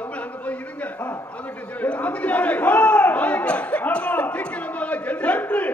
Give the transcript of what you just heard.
அங்க போய் இருங்க. சீக்கிரமாக சென்று.